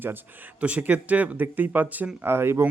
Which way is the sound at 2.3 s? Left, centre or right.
Right.